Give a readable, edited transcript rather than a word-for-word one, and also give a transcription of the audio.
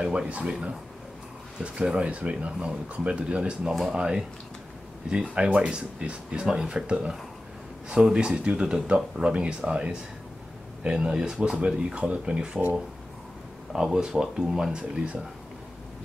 Eye white is red. The sclera is red. Now compared to this one, this normal eye, you see, eye white is not infected. So this is due to the dog rubbing his eyes, and you're supposed to wear the e-collar 24 hours for 2 months at least.